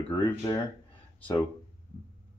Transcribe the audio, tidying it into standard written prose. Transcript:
Groove there. So